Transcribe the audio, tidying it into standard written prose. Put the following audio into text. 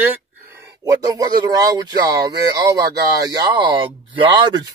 What the fuck is wrong with y'all, man? Oh my God, y'all garbage.